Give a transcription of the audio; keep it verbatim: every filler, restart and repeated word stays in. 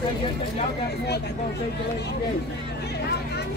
Y'all got points because they delayed the game.